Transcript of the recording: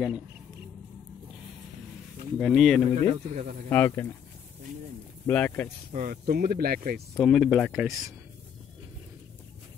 గని 8. ఓకేనా. Black rice. 9 black rice. 9 black rice.